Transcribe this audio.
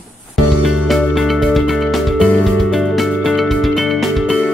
(no speech)